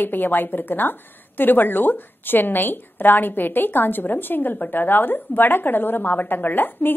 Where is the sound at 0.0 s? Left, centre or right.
Left.